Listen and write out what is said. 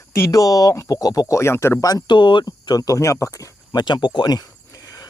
Tidur, pokok-pokok yang terbantut, contohnya macam pokok ni.